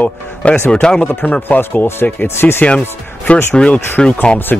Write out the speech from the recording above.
Like I said, we're talking about the Premier Plus Goalstick. It's CCM's first real true composite